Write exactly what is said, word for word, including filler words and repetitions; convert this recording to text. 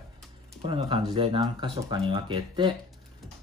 このような感じで何箇所かに分けて。